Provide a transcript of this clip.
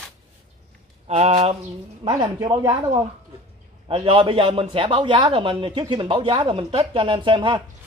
Máy này mình chưa báo giá đúng không? Rồi bây giờ mình sẽ báo giá rồi, mình trước khi mình báo giá rồi mình test cho anh em xem ha.